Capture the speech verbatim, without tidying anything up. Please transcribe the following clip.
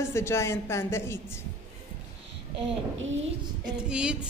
The giant panda eat? Uh, eat. It eats.